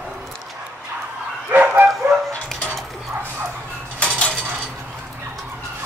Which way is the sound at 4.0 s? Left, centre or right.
Centre.